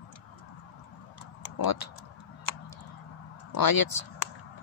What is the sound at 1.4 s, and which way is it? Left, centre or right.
Tick-tock, left.